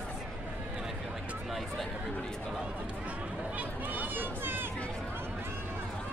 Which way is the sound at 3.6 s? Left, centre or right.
Right.